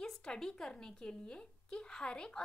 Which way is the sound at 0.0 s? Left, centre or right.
Centre.